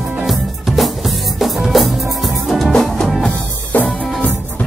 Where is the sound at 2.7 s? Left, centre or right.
Centre.